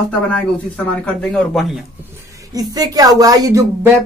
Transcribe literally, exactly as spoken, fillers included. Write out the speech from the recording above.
सस्ता बनाएंगे उसी सामान खरीदेंगे और बढ़िया। इससे क्या हुआ, ये जो।